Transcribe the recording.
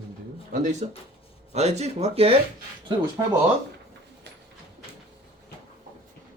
안 돼 있어? 안 했지? 그럼 할게. 1058번.